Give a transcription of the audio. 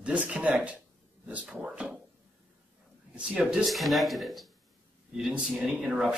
Disconnect this port. You can see I've disconnected it. You didn't see any interruption.